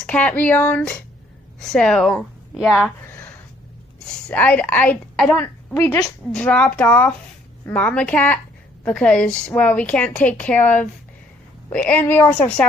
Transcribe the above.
Cat we owned. So, yeah. I don't, we just dropped off Mama Cat because, well, we can't take care of, and we also sell.